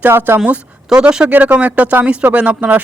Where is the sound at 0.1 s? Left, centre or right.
Right.